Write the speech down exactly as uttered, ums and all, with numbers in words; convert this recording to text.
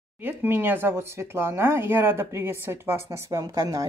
Привет, меня зовут Светлана. Я рада приветствовать вас на своем канале.